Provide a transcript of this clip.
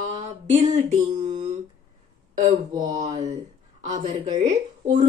Building a wall. அவர்கள் ஒரு